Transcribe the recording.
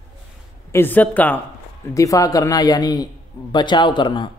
इज़्ज़त का दिफा करना यानी बचाव करना।